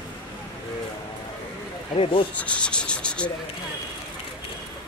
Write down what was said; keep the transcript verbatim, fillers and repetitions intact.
अरे दोस्त।